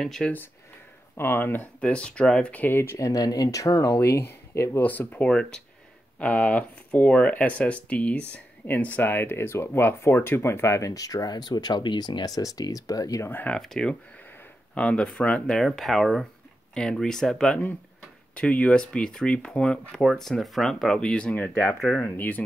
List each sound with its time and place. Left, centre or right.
0.0 s speech: centre
1.1 s speech: left
1.8 s speech: centre; by 3.0 s left
3.0 s speech: left
4.8 s speech: centre; by 10.9 s left
10.9 s speech: left
12.4 s speech: left
13.5 s speech: centre
22.0 s speech: left